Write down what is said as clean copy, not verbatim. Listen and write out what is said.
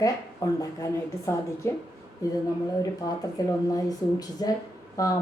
ഒക്കെ ഉണ്ടാക്കാനായിട്ട് സാധിക്കും. ഇത് നമ്മൾ ഒരു പാത്രത്തിൽ ഒന്നായി സൂക്ഷിച്ചാൽ ആ.